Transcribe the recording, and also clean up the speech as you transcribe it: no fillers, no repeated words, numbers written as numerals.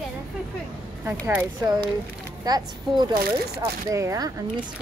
Okay, so that's $4 up there, and this